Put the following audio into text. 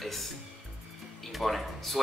Es impone.